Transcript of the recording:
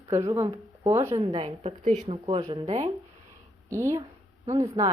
Скажу вам, кожен день, практично кожен день. І, ну, не знаю.